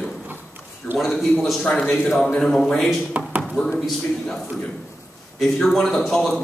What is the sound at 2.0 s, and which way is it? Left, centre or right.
Speech, centre.